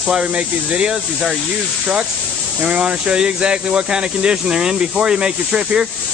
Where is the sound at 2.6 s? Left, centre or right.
Centre.